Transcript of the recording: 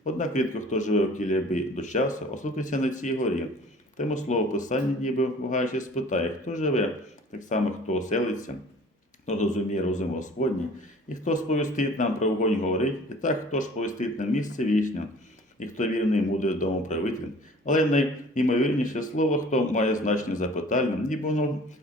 Однак рідко хто живе в тілі, аби до часу оселитися на цій горі. Тому слово Писання ніби вагаючись спитає, хто живе, так само хто оселиться, хто зрозуміє розум Господній, і хто сповістить нам про вогонь горить, і так хто ж повістить на місце вічне, і хто вірний мудрий домоправитель. Але найімовірніше слово, хто має значення запитальним, ніби воно.